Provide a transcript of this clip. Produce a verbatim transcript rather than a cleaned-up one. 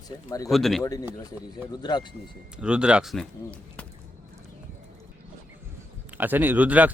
છે મારી ખુદની? ઘરની ઘોડીની જ વસેરી છે, રુદ્રાક્ષની છે. રુદ્રાક્ષની. હમ. અચ્છા, નહીં, રુદ્રાક્ષ.